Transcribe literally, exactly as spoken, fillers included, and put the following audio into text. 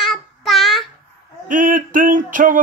Eating chocolate.